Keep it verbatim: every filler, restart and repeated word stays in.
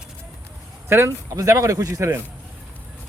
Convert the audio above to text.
ছেড়েন, আপনি যাবা করে খুশি, ছেড়েন।